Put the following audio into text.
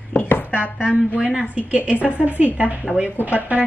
Y está tan buena, así que esa salsita la voy a ocupar para